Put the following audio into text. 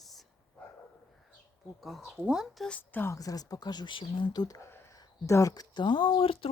Покахонтас. Так, зараз покажу, що в мене тут Dark Tower.